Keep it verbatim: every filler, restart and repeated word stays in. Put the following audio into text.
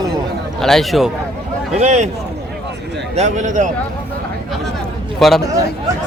আড়াইশো। কটা?